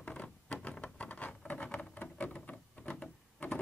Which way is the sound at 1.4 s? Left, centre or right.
Left.